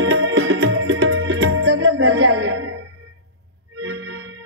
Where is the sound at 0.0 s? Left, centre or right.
Right.